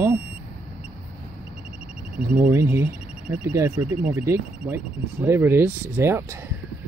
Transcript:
There's more in here. I have to go for a bit more of a dig. Wait and see. Whatever it is, is out.